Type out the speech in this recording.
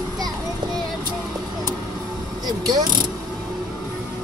There we go.